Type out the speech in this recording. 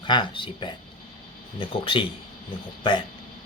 5 48 164 168